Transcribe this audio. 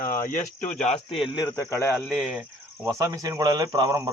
ಎಷ್ಟು ಜಾಸ್ತಿ ಎಲ್ಲಿರುತ್ತೆ ಕಳೆ ಅಲ್ಲಿ ಹೊಸ ಮಿಷಿನ್ಗಳಲ್ಲಿ ಪ್ರಾಬ್ಲಮ್.